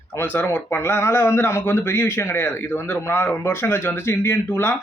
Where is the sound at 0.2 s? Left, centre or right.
Left.